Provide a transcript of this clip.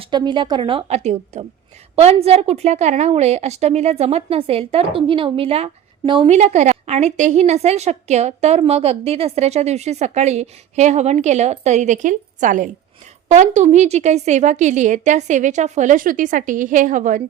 अष्टमीला करणं अतिउत्तम. पण जर कुठल्या कारणामुळे अष्टमीला जमत नसेल तर तुम्ही नवमीला करा आणि तेही नसेल शक्य तर मग अगदी दसऱ्याच्या दिवशी सकाळी हे हवन केलं तरी देखील चालेल. पण तुम्ही जी काही सेवा केली आहे त्या सेवेच्या फलश्रुतीसाठी हे हवन.